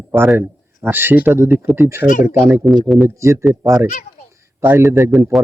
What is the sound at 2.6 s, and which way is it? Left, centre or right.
Speech, centre.